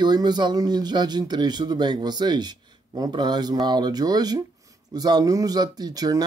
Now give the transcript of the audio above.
Oi, meus aluninhos do Jardim 3, tudo bem com vocês? Vamos para mais uma aula de hoje. Os alunos da Teacher.